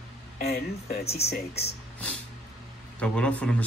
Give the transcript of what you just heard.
N36. Doubled up for number